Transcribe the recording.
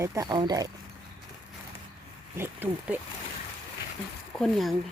แต่เอาได้ เละตุ้มเป๊ะ คนย่าง